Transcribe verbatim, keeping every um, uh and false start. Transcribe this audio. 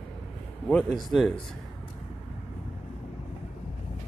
What is this?